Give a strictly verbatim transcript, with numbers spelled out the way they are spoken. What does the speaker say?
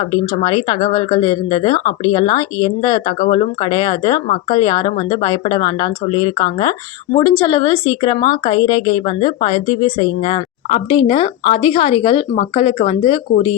அப்படின்ற மாதிரி தகவல்கள் இருந்தது. அப்படியெல்லாம் எந்த தகவலும் கிடையாது. மக்கள் யாரும் வந்து பயப்பட வேண்டாம்னு சொல்லியிருக்காங்க. முடிஞ்சளவு சீக்கிரமாக கைரேகை வந்து பதிவு செய்யுங்க அப்படின்னு அதிகாரிகள் மக்களுக்கு வந்து கூறி.